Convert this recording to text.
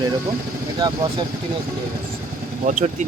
এরকম? এটা বছর তিনেক হয়ে গেছে। বছর।